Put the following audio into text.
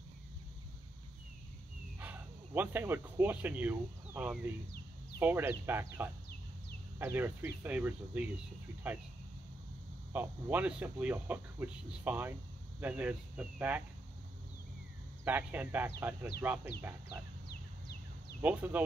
One thing I would caution you on the forward edge backcut, and there are three flavors of these, three types. One is simply a hook, which is fine. Then there's the backhand back cut and a dropping back cut. Both of those